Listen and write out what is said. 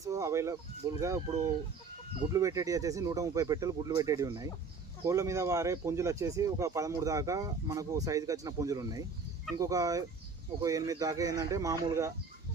అవైలబుల్గా ఇప్పుడు గుడ్లు పెట్టేటి వచ్చేసి 130 పెట్టెలు గుడ్లు పెట్టేటివి ఉన్నాయి. కోళ్ళ మీద వారే పుంజులు వచ్చేసి ఒక 13 దాకా మనకు సైజుకి వచ్చిన పుంజులు ఉన్నాయి. ఇంకొక 8 దాకా ఏంటంటే మామూలుగా.